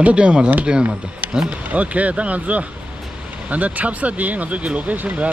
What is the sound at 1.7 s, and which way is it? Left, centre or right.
Speech, right.